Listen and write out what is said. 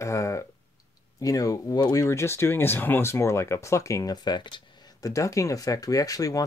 You know, what we were just doing is almost more like a plucking effect. The ducking effect, we actually want